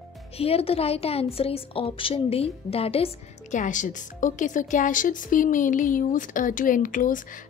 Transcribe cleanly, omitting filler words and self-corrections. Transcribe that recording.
Here the right answer is option D, that is cachettes. Okay, so cachettes we mainly used to enclose